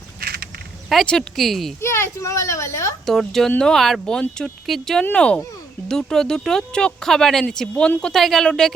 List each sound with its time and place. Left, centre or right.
1.0 s speech: centre
1.8 s a child's voice: left
3.1 s speech: centre